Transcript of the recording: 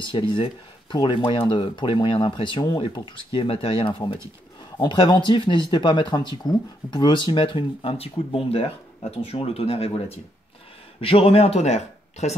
Spécialisé pour les moyens d'impression et pour tout ce qui est matériel informatique. En préventif, n'hésitez pas à mettre un petit coup. Vous pouvez aussi mettre un petit coup de bombe d'air. Attention, le toner est volatile. Je remets un toner. Très